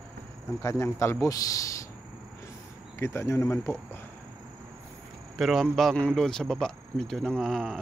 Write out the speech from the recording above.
Ng kanyang talbos. Kita nyo naman po. Pero hambang doon sa baba, medyo nang